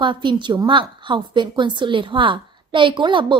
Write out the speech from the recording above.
Qua phim chiếu mạng Học viện Quân sự Liệt Hỏa, đây cũng là bộ.